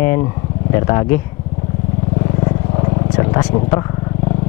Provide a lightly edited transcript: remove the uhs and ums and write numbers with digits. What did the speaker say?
Dertage. Santa sentro.